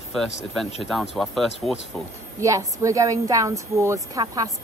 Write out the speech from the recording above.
First adventure down to our first waterfall. Yes, we're going down towards Kapas.